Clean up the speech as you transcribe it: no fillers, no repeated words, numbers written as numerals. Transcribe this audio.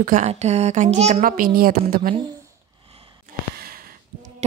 Juga ada kancing kenop ini ya teman-teman.